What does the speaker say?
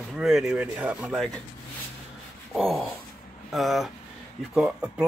Really, really hurt my leg. Oh, you've got a